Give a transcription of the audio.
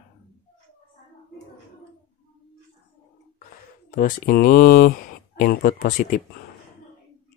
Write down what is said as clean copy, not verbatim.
Terus ini input positif.